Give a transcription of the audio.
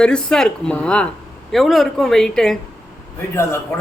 பெருசாக இருக்குமா? எவ்வளோ இருக்கும் வெயிட்டு? வெயிட் அந்த.